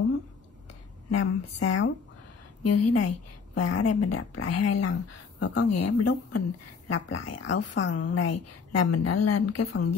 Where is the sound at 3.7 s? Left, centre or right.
Left.